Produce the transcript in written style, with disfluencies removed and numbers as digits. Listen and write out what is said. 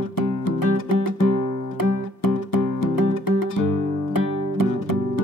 (no speech)